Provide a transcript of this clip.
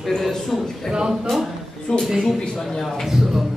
Su, Pronto? Su bisogna.